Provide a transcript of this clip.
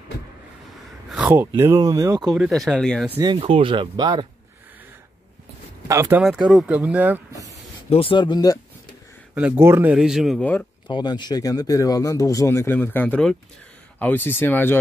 Xo'p, linoleum коврик tashalgan, сиденье кожа, bar avtomat коробка. Bunda ham, do'stlar, bunda mana горный rejimi bor. Tog'dan tushayotganda, перевал dan двухзонный климат-контроль, audio sistema ajoyib.